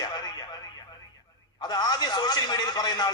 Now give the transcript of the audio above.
അത് ആദ്യം സോഷ്യൽ മീഡിയയിൽ പറയുന്ന ആൾ.